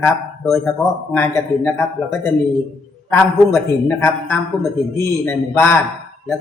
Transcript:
ครับ โดยเฉพาะงานกฐินนะครับ เราก็จะมีตั้งพุ่มกฐินนะครับ ตั้งพุ่มกฐินที่ในหมู่บ้านแล้ว